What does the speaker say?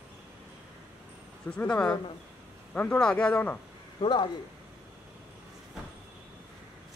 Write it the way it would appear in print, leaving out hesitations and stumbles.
Sushmita ma'am, ma'am थोड़ा आगे आ जाओ ना। थोड़ा आगे।